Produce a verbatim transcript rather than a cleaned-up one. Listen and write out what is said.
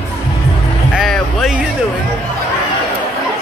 And what are you doing?